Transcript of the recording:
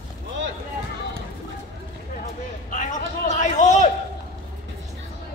拉開，拉開。